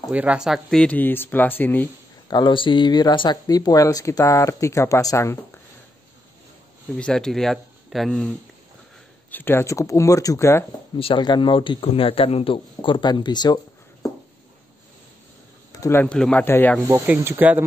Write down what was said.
Wirasakti di sebelah sini. Kalau si Wirasakti poel sekitar 3 pasang. Itu bisa dilihat, dan sudah cukup umur juga, misalkan mau digunakan untuk korban besok. Kebetulan belum ada yang booking juga,